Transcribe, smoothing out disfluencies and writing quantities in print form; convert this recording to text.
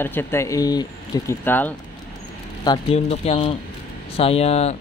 RCTI digital. Tadi untuk yang saya